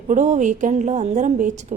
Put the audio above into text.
ఎప్పుడూ వీకెండ్లో అందరం బీచ్కి.